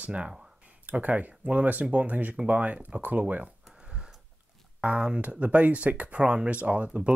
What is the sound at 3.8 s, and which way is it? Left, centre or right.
Sniff, centre.